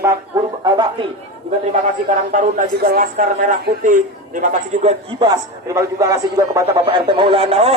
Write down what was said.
Bakti. Juga terima kasih Karang Taruna, juga Laskar Merah Putih. Terima kasih juga Gibas. Terima kasih juga kepada Bapak RT Maulana. Oh,